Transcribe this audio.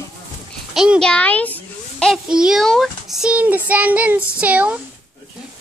And guys, if you seen Descendants 2,